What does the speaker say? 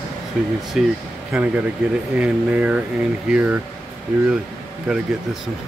So you can see, you kind of got to get it in there and here. You really got to get this one.